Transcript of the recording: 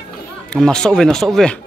Na so ve, na so ve.